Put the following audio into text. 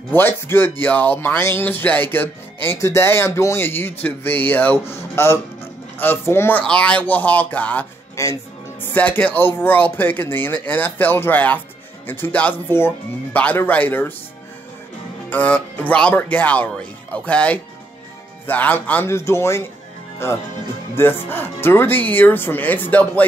What's good, y'all? My name is Jacob, and today I'm doing a YouTube video of a former Iowa Hawkeye and second overall pick in the NFL draft in 2004 by the Raiders, Robert Gallery, okay? So I'm just doing this through the years from NCAA.